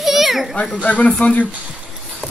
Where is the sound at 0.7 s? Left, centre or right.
Left.